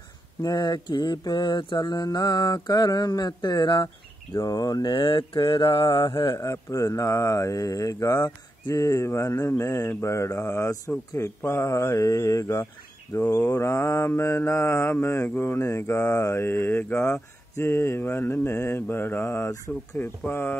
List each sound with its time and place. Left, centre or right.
0.4 s mantra: left
2.0 s mantra: left
4.4 s mantra: left
6.3 s speech: left
8.8 s mantra: left
20.0 s speech: left